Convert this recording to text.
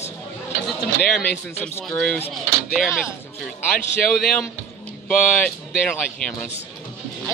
They're missing some screws. They're missing some screws. I'd show them, but they don't like cameras.